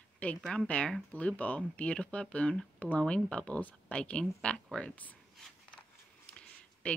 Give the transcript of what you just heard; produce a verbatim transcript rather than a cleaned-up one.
Big brown bear, blue bowl, beautiful baboon, blowing bubbles, biking backwards. Big